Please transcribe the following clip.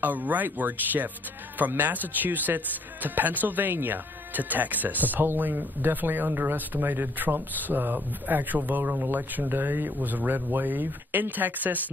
A rightward shift from Massachusetts to Pennsylvania to Texas. The polling definitely underestimated Trump's actual vote on election day. It was a red wave. In Texas,